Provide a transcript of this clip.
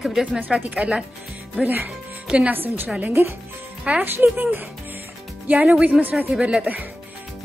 ክብደት መስራት ይቀላል ብለን ልናስብ እንችላለን። ግን I actually think ያለ weight መስራት የበለጠ።